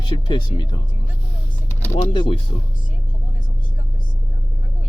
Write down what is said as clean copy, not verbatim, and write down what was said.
실패했습니다. 또 안 되고 있어.